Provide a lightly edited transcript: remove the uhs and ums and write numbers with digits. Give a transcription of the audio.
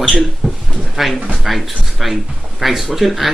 Watching. Thanks for watching, and.